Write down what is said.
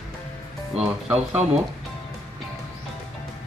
Oh, sawsaw mo.